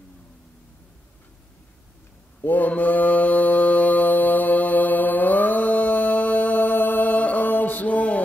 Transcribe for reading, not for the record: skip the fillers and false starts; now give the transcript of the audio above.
وما.